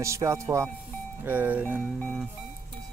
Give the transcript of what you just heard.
Światła.